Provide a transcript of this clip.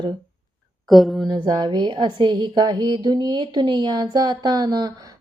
करून जावे असेही काही दुनियेतून या जाताना.